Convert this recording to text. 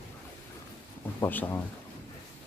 Başlanan.